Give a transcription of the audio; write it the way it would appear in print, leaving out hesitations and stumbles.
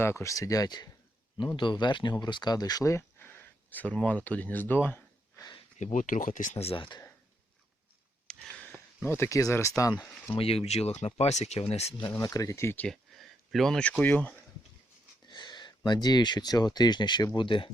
Також сидять, ну, до верхнього бруска дійшли, сформували тут гніздо і будуть рухатись назад. Ну, такий зараз стан моїх бджілок на пасіки, вони накриті тільки пленочкою. Надію, що цього тижня ще буде.